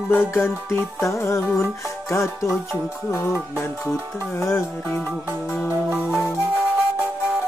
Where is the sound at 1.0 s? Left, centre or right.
Left.